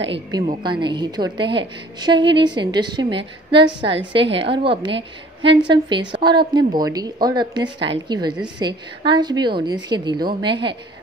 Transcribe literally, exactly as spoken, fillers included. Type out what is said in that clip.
एक भी मौका नहीं छोड़ते हैं। शहीर इस इंडस्ट्री में दस साल से है और वो अपने हैंडसम फेस और अपने बॉडी और अपने स्टाइल की वजह से आज भी ऑडियंस के दिलों में है।